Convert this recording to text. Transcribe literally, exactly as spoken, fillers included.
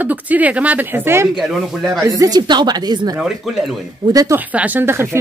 برضو كتير يا جماعة بالحزام. هوريك ألوانه كلها بعد اذنك. الزيتي بتاعه بعد اذنك. أنا هوريك كل ألوانه. وده تحفة عشان داخل فيه.